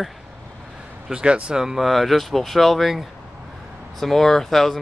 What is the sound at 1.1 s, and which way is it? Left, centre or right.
Speech, centre.